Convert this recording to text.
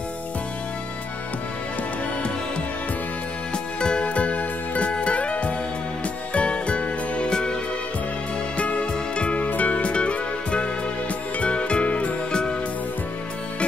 (no speech)